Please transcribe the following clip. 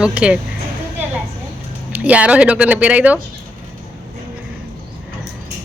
Okay. યારો હે, ડોક્ટરને પહેરાવી દો.